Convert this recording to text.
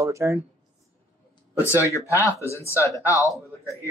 Shoulder turn. But so your path is inside to out. We look right here.